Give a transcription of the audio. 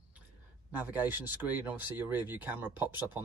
Navigation screen, obviously your rear view camera pops up on